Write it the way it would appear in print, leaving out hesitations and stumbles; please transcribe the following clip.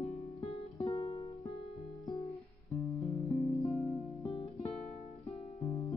(no speech)